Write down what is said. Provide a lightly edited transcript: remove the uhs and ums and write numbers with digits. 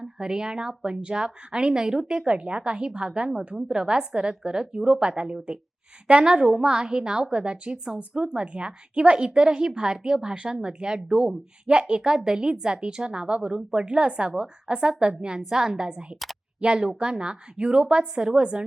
हरियाणा, पंजाब आणि नैऋत्येकडल्या काही भागांमधून प्रवास करत करत युरोपात आले होते. त्यांना रोमा हे नाव कदाचित संस्कृतमधल्या किंवा इतरही भारतीय भाषांमधल्या डोम या एका दलित जातीच्या नावावरून पडलं असावं, असा तज्ज्ञांचा अंदाज आहे. या लोकांना युरोपात सर्वजण